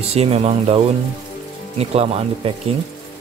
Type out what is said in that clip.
Memang daun ini kelamaan di packing.